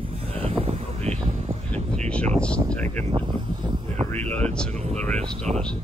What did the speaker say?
Probably a few shots taken, reloads and all the rest on it.